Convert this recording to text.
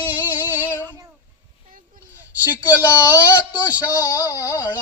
शिकला तो शाळा.